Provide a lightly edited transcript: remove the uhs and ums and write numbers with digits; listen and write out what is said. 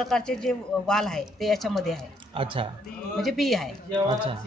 प्रकारचे जे वाल आहे ते याच्यामध्ये आहे. म्हणजे बी आहे.